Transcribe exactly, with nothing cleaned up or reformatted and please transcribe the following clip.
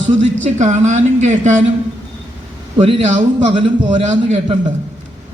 ആസ്വദിച്ച് കാണാനും കേൾക്കാനും ഒരു രാവും പകലും പോരാന്ന് കേട്ടിട്ടുണ്ട്.